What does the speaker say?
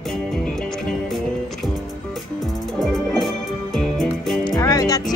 All right, we got